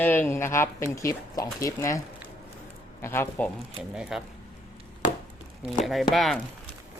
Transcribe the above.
งนะครับ เป็นคลิป2คลิปนะครับผมเห็นไหมครับ มีอะไรบ้าง